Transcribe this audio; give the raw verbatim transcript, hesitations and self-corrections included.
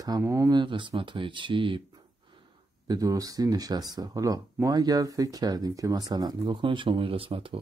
تمام قسمت های chip به درستی نشسته. حالا ما اگر فکر کردیم که مثلا نگاه کنید شما این قسمت رو.